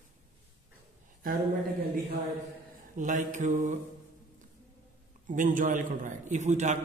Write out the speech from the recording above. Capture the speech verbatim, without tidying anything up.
Aromatic aldehyde like uh, benzoyl chloride. If we talk